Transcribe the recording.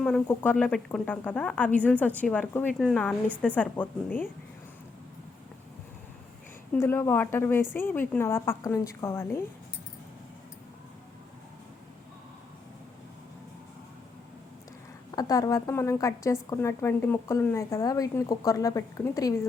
మనం కుక్కర్లో పెట్టుకుంటాం కదా, ఆ విజిల్స్ వచ్చే వరకు వీటిని నాననిస్తే సరిపోతుంది. ఇందులో వాటర్ వేసి వీటిని అలా పక్కన ఉంచుకోవాలి. ఆ తర్వాత మనం కట్ చేసుకున్నటువంటి ముక్కలు ఉన్నాయి కదా, వీటిని కుక్కర్లో పెట్టుకుని 3 విజిల్స్.